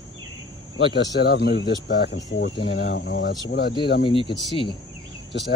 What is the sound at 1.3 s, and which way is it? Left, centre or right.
Speech, left.